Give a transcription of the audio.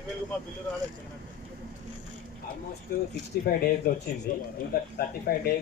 Almost 65 days వచ్చింది, ఇంకా 35 days.